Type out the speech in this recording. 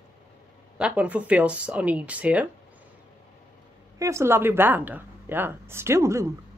That one fulfills our needs here. Here's a lovely Vanda. Yeah, still in bloom.